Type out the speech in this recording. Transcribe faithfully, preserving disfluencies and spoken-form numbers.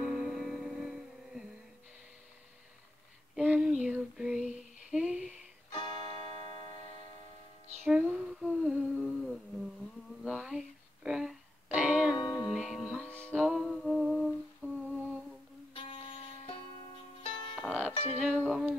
Can you breathe true life breath animate my soul? I love to do.